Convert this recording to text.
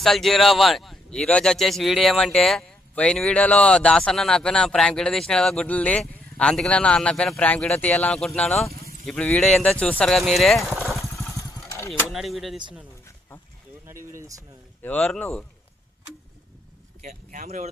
01. ఈ రోజు వచ్చేసి వీడియో ఏమంటే, పోయిన వీడియోలో దాసన్న నా పైన ప్రాంక్ వీడియో తీసిన కదా గుడ్లది, అందుకనే నా అన్న పైన ప్రాంక్ వీడియో తీయాలనుకుంటున్నాను. ఇప్పుడు వీడియో ఏందో చూస్తారు కదా మీరే. ఎవరినాడి వీడియో తీస్తున్నావు నువ్వు? ఎవరినాడి వీడియో తీస్తున్నావు? ఎవరు నువ్వు? కెమెరా ఎవరు?